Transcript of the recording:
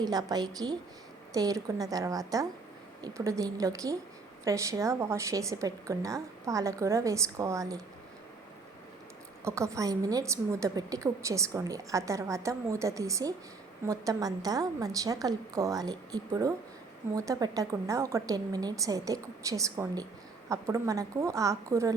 ఇలా పైకి తేరుకున్న తర్వాత ఇప్పుడు దీనిలోకి ఫ్రెష్గా వాష్ చేసి పెట్టుకున్న పాలకూర వేసుకోవాలి. ఒక 5 మినిట్స్ మూత పెట్టి కుక్ చేసుకోండి. ఆ తర్వాత మూత తీసి మొత్తం అంతా మంచిగా కలుపుకోవాలి. ఇప్పుడు మూత పెట్టకుండా ఒక 10 మినిట్స్ అయితే కుక్ చేసుకోండి. అప్పుడు మనకు ఆకుకూరలు.